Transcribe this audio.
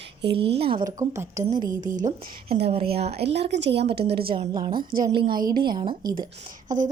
എല്ലാവർക്കും പറ്റുന്ന രീതിയിലും എന്താ പറയുക, എല്ലാവർക്കും ചെയ്യാൻ പറ്റുന്നൊരു ജേർണലാണ്, ജേർണലിങ് ഐഡിയ ആണ് ഇത്. അതായത്.